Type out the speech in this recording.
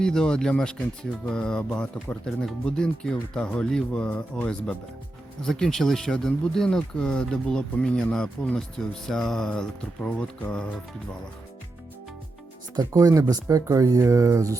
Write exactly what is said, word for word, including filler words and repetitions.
Відео для мешканців е, багатоквартирних будинків та голів е, О С Б Б. Закінчили ще один будинок, е, де було поміняна повністю вся електропроводка в підвалах. З такою небезпекою.